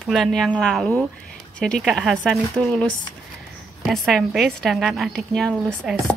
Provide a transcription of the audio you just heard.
Bulan yang lalu. Jadi Kak Hasan itu lulus SMP, sedangkan adiknya lulus SD.